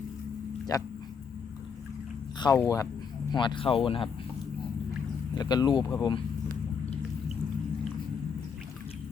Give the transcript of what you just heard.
จาก เข่าครับหอดเข่านะครับ แล้วก็ลูบครับผม